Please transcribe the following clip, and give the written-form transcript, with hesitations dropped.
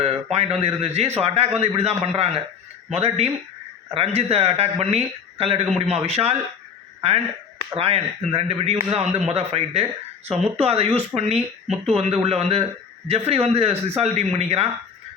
Point வந்து இருந்துச்சு. So attack வந்து இப்படி தான் பண்ணுறாங்க. மொதல் டீம் ரஞ்சித்தை அட்டாக் பண்ணி கல் எடுக்க முடியுமா? விஷால் அண்ட் ராயன், இந்த ரெண்டு டீமுக்கு தான் வந்து மொதல் ஃபைட்டு. ஸோ முத்து அதை யூஸ் பண்ணி முத்து வந்து உள்ளே வந்து ஜெஃப்ரி வந்து விஷால் டீம் நிற்கிறான்.